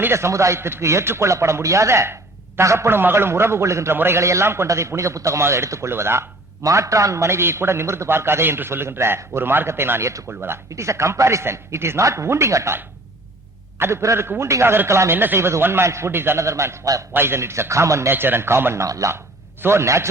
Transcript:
மனித சமுதாயத்திற்கு ஏற்றுக்கொள்ளப்பட முடியாத தகப்பனும் மகளும் உறவு கொள்ளுகின்ற முறைகளை எல்லாம் கொண்டதை புனித புத்தகமாக எடுத்துக்கொள்வதா? மாற்றான் மனைவியை கூட நிமிர்ந்து பார்க்காதே என்று சொல்லுகின்ற ஒரு மார்க்கத்தை நான் ஏற்றுக்கொள்வதா? It is a comparison, it is not wounding at all. அது பிறருக்கு வூண்டிங்காக இருக்கலாம். என்ன செய்வது? One man's food is another man's poison. It's a common nature and common law. So.